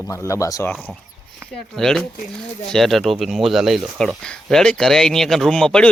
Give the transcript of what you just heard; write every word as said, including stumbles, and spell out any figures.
તમારો લબાસો આખો. રેડી? શેટર, ટોપી, મોજા લઈ લો. ખડો, રેડી? ઘરે આવીને એક રૂમમાં પડ્યું.